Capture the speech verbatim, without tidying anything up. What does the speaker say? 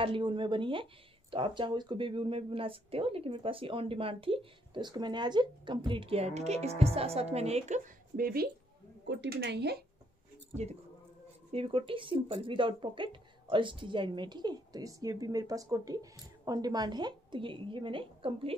Charlie ऊन में बनी है, तो आप चाहो इसको बेबी ऊन में भी बना सकते हो, लेकिन मेरे पास ये ऑन डिमांड थी तो इसको मैंने आज कंप्लीट किया है, ठीक है। इसके साथ साथ मैंने एक बेबी कोटी बनाई है, ये देखो बेबी कोटी simple without pocket और इस डिजाइन में, ठीक है। तो इस ये भी मेरे पास कोटी ऑन डिमांड है, तो ये ये मैंने कंप्लीट।